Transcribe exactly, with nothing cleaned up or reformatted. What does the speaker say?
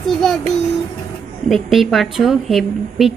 দেখতেই পারছো, হেভি।